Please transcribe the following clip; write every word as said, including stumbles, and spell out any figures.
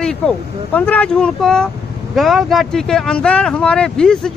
को पंद्रह जून को गगाल घाटी के अंदर हमारे बीस।